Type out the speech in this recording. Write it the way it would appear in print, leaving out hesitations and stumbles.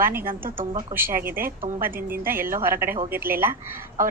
ಭವಾನಿಗಂತೂ ತುಂಬಾ ಖುಷಿಯಾಗಿದೆ. ತುಂಬಾ ದಿನದಿಂದ ಎಲ್ಲೂ ಹೊರಗಡೆ ಹೋಗಿರ್ಲಿಲ್ಲ. ಅವ್ರ.